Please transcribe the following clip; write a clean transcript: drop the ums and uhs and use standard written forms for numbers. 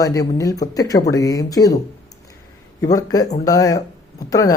മുന്നിൽ പ്രത്യക്ഷപ്പെടുകയും ചെയ്തു. ഇവർക്ക് ഉണ്ടായ പുത്രനാണ്.